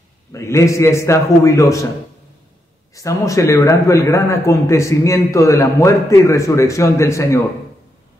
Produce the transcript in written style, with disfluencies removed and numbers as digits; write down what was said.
La iglesia está jubilosa. Estamos celebrando el gran acontecimiento de la muerte y resurrección del Señor.